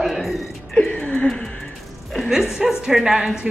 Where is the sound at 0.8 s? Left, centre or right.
Left.